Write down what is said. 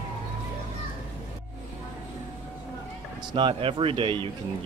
It's not every day you can